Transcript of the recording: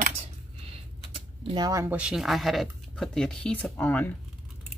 Now I'm wishing I had put the adhesive on.